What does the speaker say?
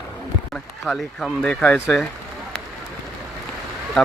ખાલી ખમ દેખાય છે. આ.